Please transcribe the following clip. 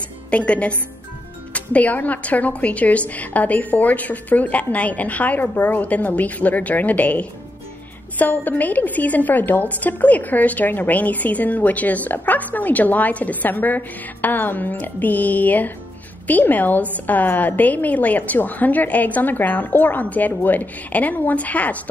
Thank goodness. They are nocturnal creatures. They forage for fruit at night and hide or burrow within the leaf litter during the day. So the mating season for adults typically occurs during the rainy season, which is approximately July to December. The females, they may lay up to 100 eggs on the ground or on dead wood, and then once hatched,